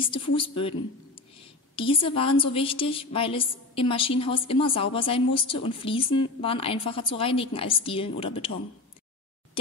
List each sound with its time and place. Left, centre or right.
0.0 s a woman's voice: centre
1.8 s a woman's voice: centre